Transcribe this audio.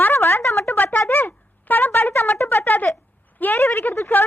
மரம் வளர்ந்தா மட்டும் பத்தாது, பழம் பழுத்தா மட்டும் பத்தாது, ஏறி வலிக்கிறதுக்கு.